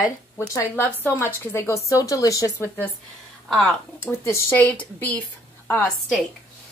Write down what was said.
Which I love so much because they go so delicious with this shaved beef steak.